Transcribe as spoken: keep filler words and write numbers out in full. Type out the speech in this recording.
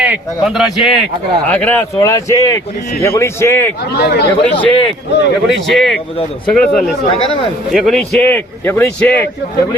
एक, पंधराशे एक, अकरा, सोळाशे एक, एकोणीसशे एक, एकोणीसशे एक, एकोणीसशे एक, सगळं चालले. एकोणीसशे एक, एकोणीसशे एक, एकोणीसशे.